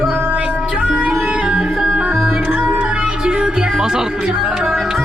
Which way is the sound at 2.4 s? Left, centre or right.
Right.